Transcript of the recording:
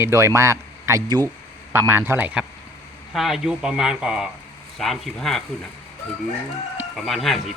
โดยมากอายุประมาณเท่าไหร่ครับ ถ้าอายุประมาณก็35ขึ้นนะถึงประมาณ50